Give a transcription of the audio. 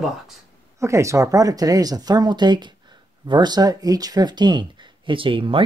Box. Okay, so our product today is a Thermaltake Versa H15. It's a